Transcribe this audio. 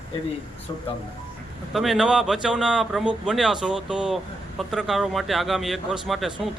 એવી શુભકામના. તમે નવા ભચાઉના પ્રમુખ બન્યા છો, તો પત્રકારો માટે આગામી એક વર્ષ માટે શું?